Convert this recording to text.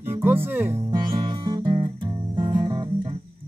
Ikoze.